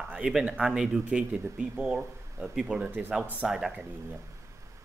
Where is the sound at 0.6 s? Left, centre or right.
Centre.